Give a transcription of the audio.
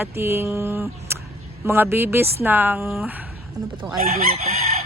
Ating mga babies ng ano ba tong ID nito?